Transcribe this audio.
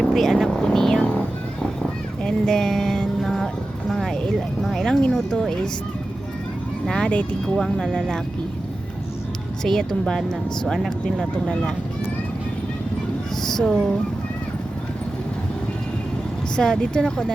Siyempre anak ko niya. And then mga ilang minuto is naa day tiguang na lalaki. So iya tong bana. So anak din la tong lalaki. So sa dito na ko na.